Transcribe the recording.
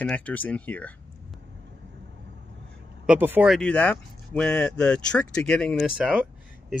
Connectors in here. But before I do that, the trick to getting this out is